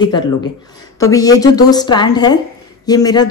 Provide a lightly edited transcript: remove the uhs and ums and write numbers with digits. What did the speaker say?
कर लोगे। तो अभी ये जो दो स्ट्रैंड है ये मेरा।